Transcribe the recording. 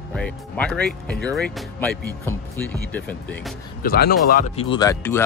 Right? My rate and your rate might be completely different things, because I know a lot of people that do have